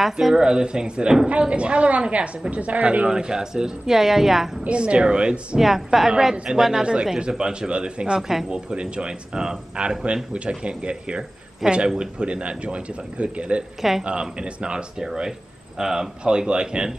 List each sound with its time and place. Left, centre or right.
0.0 s a man's voice: centre; by 3.1 s right
3.1 s speech: centre
4.6 s a man's voice: right
5.6 s speech: centre
6.3 s a man's voice: right
8.2 s speech: centre
8.5 s a man's voice: right
13.7 s speech: centre
14.3 s a man's voice: right